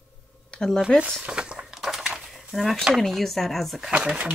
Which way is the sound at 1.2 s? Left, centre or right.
Right.